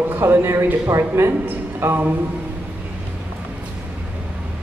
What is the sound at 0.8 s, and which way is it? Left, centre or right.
A man's voice, right.